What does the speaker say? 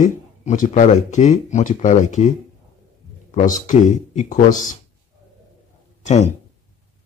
Multiplied by k multiplied by k plus k equals 10.